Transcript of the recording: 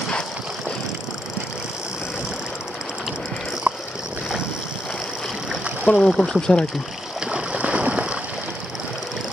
Τώρα να κόψω το ψαράκι.